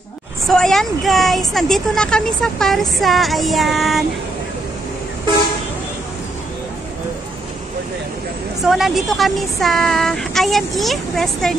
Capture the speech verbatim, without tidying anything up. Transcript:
So, ayan guys, nandito na kami sa Parsa. Ayan. So, nandito kami sa I M E, Western